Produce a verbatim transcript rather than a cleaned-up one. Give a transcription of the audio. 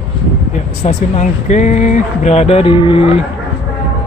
Ya, Stasiun Angke berada di